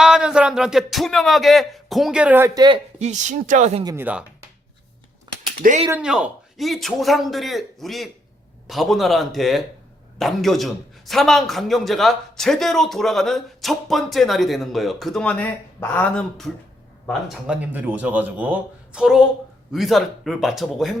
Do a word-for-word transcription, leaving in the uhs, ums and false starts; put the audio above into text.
많은 사람들한테 투명하게 공개를 할 때 이 신자가 생깁니다. 내일은요, 이 조상들이 우리 바보나라한테 남겨준 사망 강경제가 제대로 돌아가는 첫 번째 날이 되는 거예요. 그동안에 많은 불, 많은 장관님들이 오셔가지고 서로 의사를 맞춰보고 행.